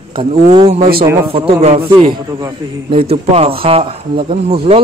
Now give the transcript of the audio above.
Kan u Malsawma Photography neitupa kha la kan hmu hlawl.